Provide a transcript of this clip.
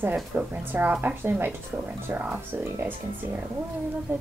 I have to go rinse her off. Actually, I might just go rinse her off so that you guys can see her a little bit.